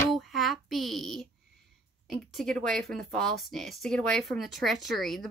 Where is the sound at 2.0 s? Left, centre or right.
Centre.